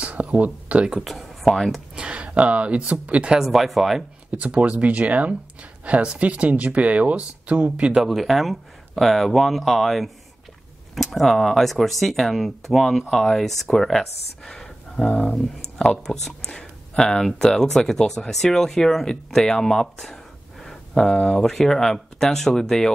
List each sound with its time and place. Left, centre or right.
0.0 s a sound: right
1.0 s speech: centre
2.0 s speech: right
3.3 s speech: centre
4.3 s speech: right
7.8 s speech: centre
8.1 s speech: centre
15.0 s speech: left
16.0 s speech: centre
21.4 s speech: centre